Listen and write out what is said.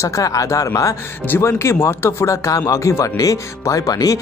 आधारमा जीवनकै महत्त्वपूर्ण काम अघि बढ्ने भए पनि।